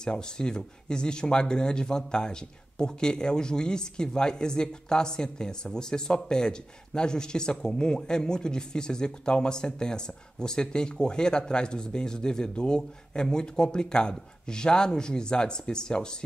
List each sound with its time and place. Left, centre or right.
0.0 s speech: centre